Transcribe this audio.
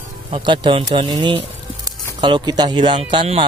Maka daun-daun ini kalau kita hilangkan